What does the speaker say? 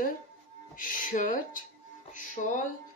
Shirt, shawl.